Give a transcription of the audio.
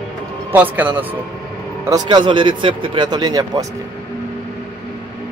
Пасха на носу. Рассказывали рецепты приготовления паски.